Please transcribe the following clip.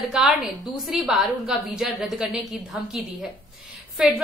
सरकार ने दूसरी बार उनका वीजा रद्द करने की धमकी दी है। फेडरल।